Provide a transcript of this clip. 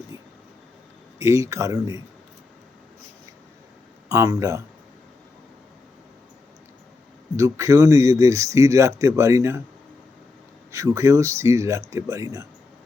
দিই। এই কারণে আমরা দুঃখেও নিজেদের স্থির রাখতে পারি না, সুখেও স্থির রাখতে পারি না।